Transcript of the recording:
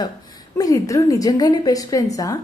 మీరిద్దరూ నిజంగానే బెస్ట్ ఫ్రెండ్సా?